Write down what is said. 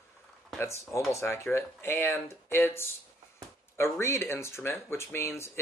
That's almost accurate. And it's a reed instrument, which means